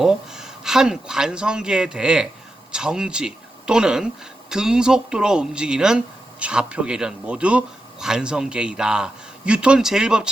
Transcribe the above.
한 관성계에 대해 정지 또는 등속도로 움직이는 좌표계는 모두 관성계이다. 뉴턴 제1법칙.